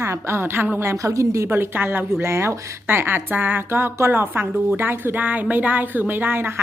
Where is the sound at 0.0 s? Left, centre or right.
Right.